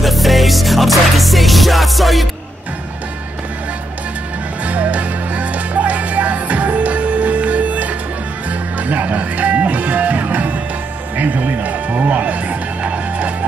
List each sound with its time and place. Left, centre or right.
0.0 s music: centre
4.6 s music: right